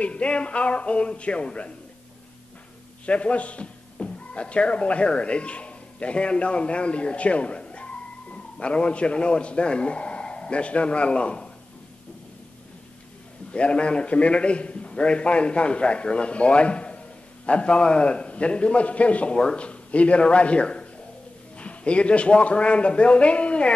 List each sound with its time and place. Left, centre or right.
0.0 s a man's voice: left
3.1 s speech: left
13.5 s a man's voice: left